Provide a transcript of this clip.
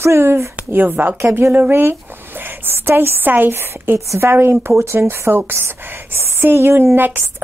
Improve your vocabulary. Stay safe. It's very important, folks. See you next.